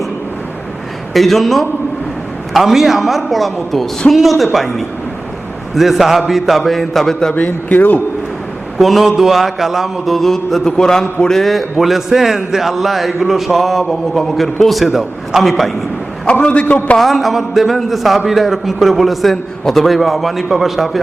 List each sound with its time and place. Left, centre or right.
1.1 s a man's voice: centre
7.3 s a man's voice: left
8.8 s a man's voice: centre
16.2 s a man's voice: left
17.0 s a man's voice: centre